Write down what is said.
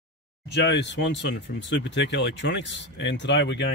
Joe Swanson from Supertech Electronics, and today we're going